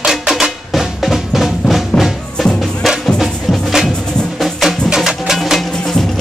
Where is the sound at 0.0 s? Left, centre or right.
Centre.